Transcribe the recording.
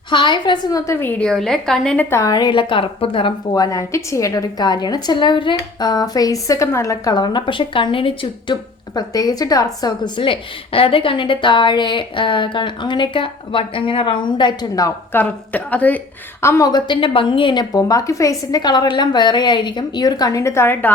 Hi friends, ഇന്നത്തെ വീഡിയോയിൽ കണ്ണിന് താഴെയുള്ള കറുപ്പ് നിറം പോകാനായിട്ട് ചെയ്യേണ്ട ഒരു കാര്യമാണ്. ചിലവരുടെ ഫേസൊക്കെ നല്ല കളറാണ്, പക്ഷെ കണ്ണിന് ചുറ്റും പ്രത്യേകിച്ച് ഡാർക്ക് സർക്കിൾസ് അല്ലേ, അതായത് കണ്ണിന്റെ താഴെ അങ്ങനെയൊക്കെ അങ്ങനെ റൗണ്ടായിട്ടുണ്ടാവും കറുത്ത്. അത് ആ മുഖത്തിന്റെ ഭംഗി തന്നെ പോകും. ബാക്കി ഫേസിന്റെ കളറെല്ലാം വേറെ ആയിരിക്കും. ഈ ഒരു കണ്ണിന്റെ താഴെ.